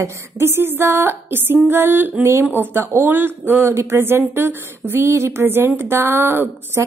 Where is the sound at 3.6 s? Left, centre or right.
Right.